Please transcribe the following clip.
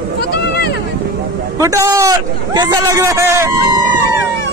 कुठं कैसा लग रहा है?